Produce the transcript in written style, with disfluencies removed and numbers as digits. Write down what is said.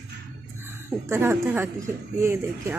तरह तरह की। ये देखिए।